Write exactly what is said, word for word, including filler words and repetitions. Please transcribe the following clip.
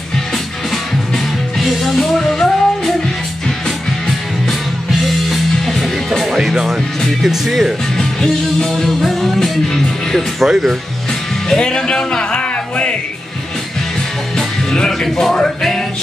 Hear the motor running. Get the light on. You can see it. Hear the motor running. It gets brighter. Heading down the highway, looking for adventure.